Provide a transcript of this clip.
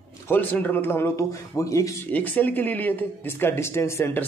Whole cylinder मतलब हम लोग तो वो एक सेल के लिए लिए थे जिसका डिस्टेंस सेंटर।